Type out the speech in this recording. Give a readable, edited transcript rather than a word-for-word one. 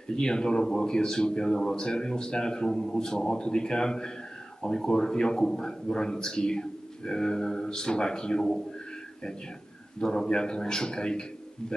Egy ilyen darabból készül például a Cervinus Theatrum 26-án, amikor Jakub Branicki szlovák író egy darabját, amely sokáig